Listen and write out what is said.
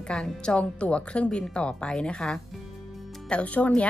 การจองตั๋วเครื่องบินต่อไปนะคะ แต่ช่วงนี้